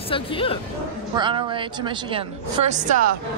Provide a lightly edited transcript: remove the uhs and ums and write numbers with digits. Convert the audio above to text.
So cute. We're on our way to Michigan. First stop.